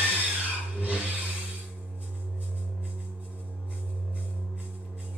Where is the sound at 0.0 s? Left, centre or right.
Right.